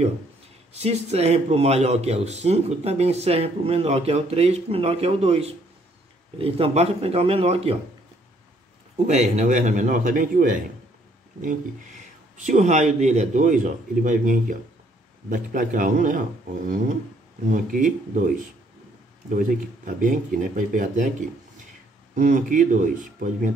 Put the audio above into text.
Ó. Se serve para o maior, que é o 5, também serve para o menor, que é o 3, para o menor, que é o 2. Então, basta pegar o menor aqui, ó. O R, né? O R é menor, tá bem aqui o R. Bem aqui. Se o raio dele é 2, ó, ele vai vir aqui, ó. Daqui para cá, 1, né? Ó. 1, 1 aqui, 2. 2 aqui, tá bem aqui, né? Pode pegar até aqui. 1 aqui, 2. Pode vir.